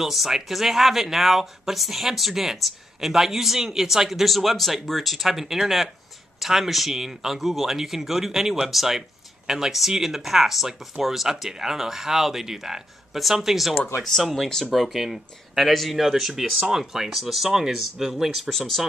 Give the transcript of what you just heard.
Site, because they have it now, but it's the hamster dance. And by using, it's like there's a website where to type in internet time machine on Google, and you can go to any website and like see it in the past, like before it was updated. I don't know how they do that, but some things don't work, like some links are broken, and as you know, there should be a song playing, so the song is the links for some song.